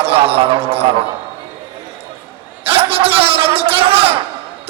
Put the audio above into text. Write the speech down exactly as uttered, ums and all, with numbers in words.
আল্লাহর অন্য কারণ, একমাত্র আল্লাহর অন্য কারণ।